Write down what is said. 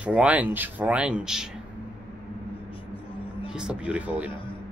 French, French. He's so beautiful.